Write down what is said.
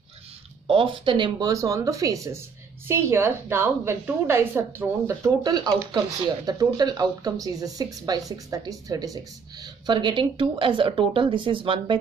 of the numbers on the faces. See here, now when two dice are thrown, the total outcomes here, the total outcomes is a 6 by 6, that is 36. For getting 2 as a total, this is 1 by